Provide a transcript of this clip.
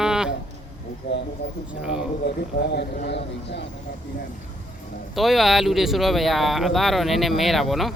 ကျွန်တော်တောရွာလူတွေဆိုတော့ဗျာအသားတော့နည်းနည်းမဲတာပေါ့နော်။